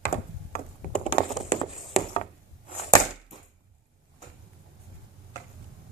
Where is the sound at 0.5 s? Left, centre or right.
Left.